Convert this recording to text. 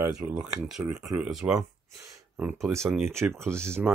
Guys, we're looking to recruit as well. I'm going to put this on YouTube because this is my